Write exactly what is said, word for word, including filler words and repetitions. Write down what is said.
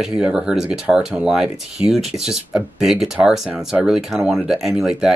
If you've ever heard his guitar tone live, it's huge. It's just a big guitar sound. So I really kind of wanted to emulate that.